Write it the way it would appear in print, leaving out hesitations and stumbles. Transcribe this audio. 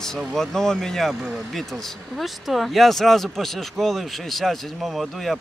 В одного меня было, Битлз. Вы что? Я сразу после школы в 67 году я